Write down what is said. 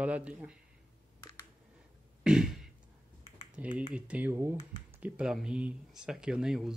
Melhoradinha. E tem o que pra mim, isso aqui eu nem uso.